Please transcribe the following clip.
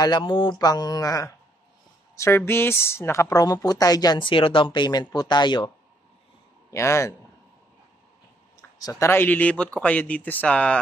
Lalamove, pang service, naka-promo po tayo dyan, zero down payment po tayo. Yan. So tara, ililibot ko kayo dito sa